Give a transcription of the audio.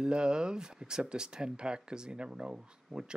Love, except this 10 pack, because you never know which